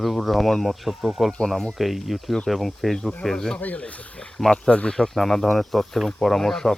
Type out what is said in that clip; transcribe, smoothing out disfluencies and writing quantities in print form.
হাবিবুর রহমান মৎস্য প্রকল্প নামক এই ইউটিউব এবং ফেসবুক পেজে মাছ চাষ বিষয়ক নানা ধরনের তথ্য এবং পরামর্শ।